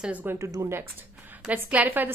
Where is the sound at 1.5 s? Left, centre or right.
Right.